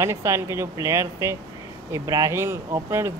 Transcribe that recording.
अफगानिस्तान के जो प्लेयर्स थे, इब्राहिम ओपनर्स।